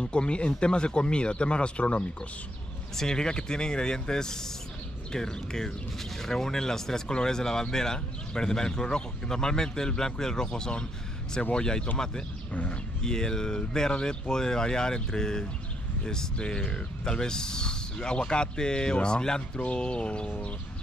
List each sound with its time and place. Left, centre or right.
0.0 s speech: left
3.0 s speech: centre
13.0 s speech: centre